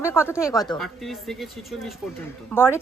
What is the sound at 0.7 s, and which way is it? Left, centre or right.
A woman's voice, centre.